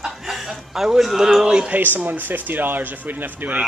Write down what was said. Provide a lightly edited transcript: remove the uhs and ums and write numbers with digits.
I would literally pay someone $50 if we didn't have to do any